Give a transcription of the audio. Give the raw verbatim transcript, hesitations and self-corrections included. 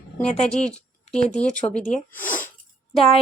নেতাজির ইয়ে দিয়ে, ছবি দিয়ে। তাই।